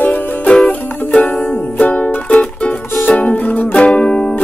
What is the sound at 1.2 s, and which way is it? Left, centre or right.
Music, left.